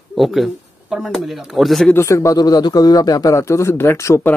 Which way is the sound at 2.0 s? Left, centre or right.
Left.